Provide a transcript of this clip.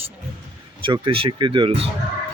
Çok teşekkür ediyoruz.